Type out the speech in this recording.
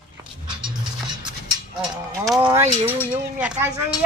ઓહો, એવું એવું મેકાય છે.